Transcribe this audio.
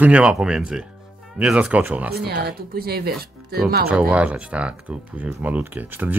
Tu nie ma pomiędzy. Nie zaskoczą nas tutaj. Tu nie, ale tu później wiesz, tu trzeba uważać, tak, tu później już malutkie.